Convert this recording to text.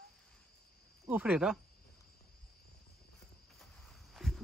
उफ्रेर।